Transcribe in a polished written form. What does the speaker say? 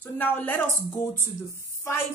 So now let us go to the 5